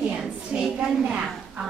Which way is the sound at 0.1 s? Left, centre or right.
Centre.